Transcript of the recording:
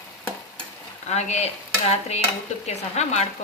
ಹಾಗೆ ರಾತ್ರಿ ಊಟಕ್ಕೆ ಸಹ ಮಾಡ್ಕೊ.